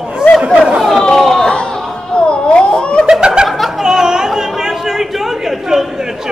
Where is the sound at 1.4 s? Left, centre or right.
Left.